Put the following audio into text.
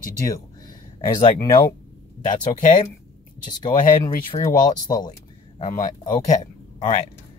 To do. And he's like, no, that's okay. Just go ahead and reach for your wallet slowly. I'm like, okay, all right.